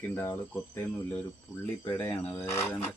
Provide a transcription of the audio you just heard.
ആൾ കൊത്തേന്നുമില്ല, ഒരു പുള്ളി പെടയാണ്. അതായത്.